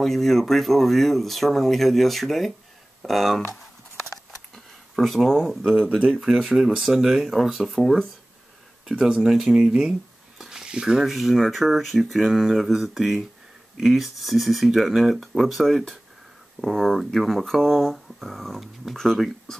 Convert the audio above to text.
I'll give you a brief overview of the sermon we had yesterday. First of all, the date for yesterday was Sunday, August the 4th, 2019 AD. If you're interested in our church, you can visit the eastccc.net website or give them a call. I'm sure there'll be